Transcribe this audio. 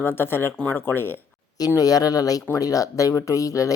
ಅಂತ ಸೆಲೆಕ್ಟ್ ಮಾಡ್ಕೊಳ್ಳಿ. ಇನ್ನು ಯಾರೆಲ್ಲ ಲೈಕ್ ಮಾಡಿಲ್ಲ, ದಯವಿಟ್ಟು ಈಗಲೇ.